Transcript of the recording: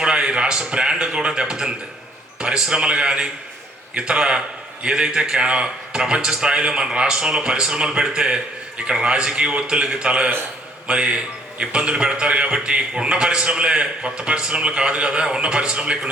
కూడా ఈ రాష్ట్ర బ్రాండ్ కూడా దెబ్బతింది. పరిశ్రమలు కానీ ఇతర ఏదైతే ప్రపంచ స్థాయిలో మన రాష్ట్రంలో పరిశ్రమలు పెడితే ఇక్కడ రాజకీయ ఒత్తిళ్ళకి మరి ఇబ్బందులు పెడతారు. కాబట్టి ఉన్న పరిశ్రమలే, కొత్త పరిశ్రమలు కాదు కదా, ఉన్న పరిశ్రమలు ఇక్కడ.